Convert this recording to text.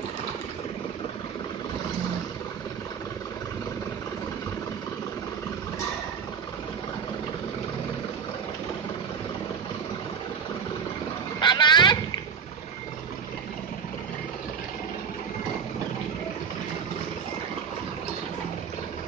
Panas.